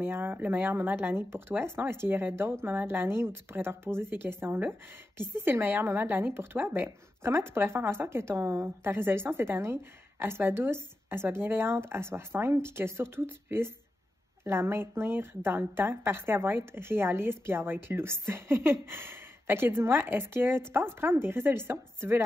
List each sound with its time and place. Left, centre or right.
0.0 s a woman's voice: right